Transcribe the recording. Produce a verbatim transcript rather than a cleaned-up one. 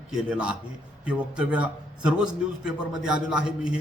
केलेलं आहे. हे वक्तव्य सर्वच न्यूजपेपरमध्ये आलेलं आहे. मी हे.